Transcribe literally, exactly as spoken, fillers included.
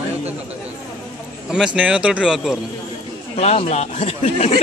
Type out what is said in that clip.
അമ്മ സ്നേഹത്തോട്ടൊരു വാക്ക് പറഞ്ഞു. പ്ലാ.